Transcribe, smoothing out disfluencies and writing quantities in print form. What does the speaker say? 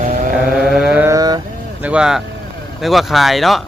เออ นึกว่าขายเนาะ